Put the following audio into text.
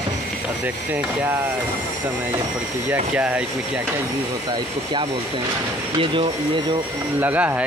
और देखते हैं क्या सिस्टम है, ये प्रक्रिया क्या है, इसमें क्या क्या यूज़ होता है, इसको क्या बोलते हैं। ये जो लगा है।